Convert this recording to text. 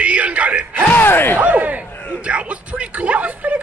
Ian got it. Hey! Oh, that was pretty cool. That was pretty.